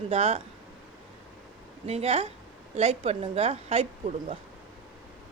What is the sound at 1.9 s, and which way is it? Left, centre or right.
Speech, right.